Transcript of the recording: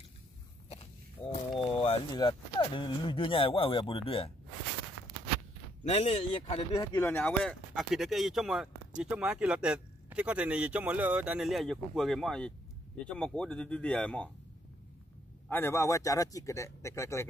အိ အလံၤဂၤတၢ်ဒုးလွံၢ်ဒုညါဝဲဝဲအပူၤတဒု နလၢယခးတဒုဟဲက့ၤလီၤန့ၣ် အဝဲ အခ့တကဲ ယဆိကမိၣ်ဟဲက့ၤလီၤတဲာ် သ့ၣ်ခီၣ်ထံးန့ၣ် ယဆိကမိၣ်လၢတၢ်န့ၣ်လၢယဃုကွၢ်ဂ့ၤမး, ယဆိကမိၣ်ကအိၣ်တဒုဒုဒံးမး, အန့ၣ်ဘၣ်အဝဲကးထီၣ်စံၣ်ကဒဲး တဲကျဲကျဲကျ